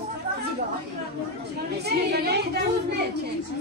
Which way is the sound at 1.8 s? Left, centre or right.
Right.